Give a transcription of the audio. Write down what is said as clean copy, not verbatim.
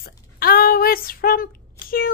Oh, it's from